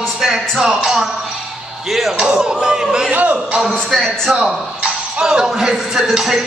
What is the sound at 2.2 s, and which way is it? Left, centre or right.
Speech, centre.